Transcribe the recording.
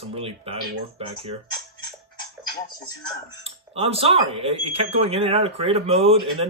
Some really bad work back here. Yes, it's enough. I'm sorry. It kept going in and out of creative mode, and then